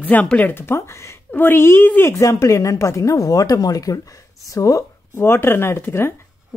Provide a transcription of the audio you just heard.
Example எடுத்துப்போம். ஒரு easy example என்னன்னு பார்த்தீங்கன்னா water molecule. So வாட்டரை நான் எடுத்துக்கிறேன்.